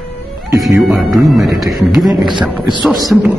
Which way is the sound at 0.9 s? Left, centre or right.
Centre.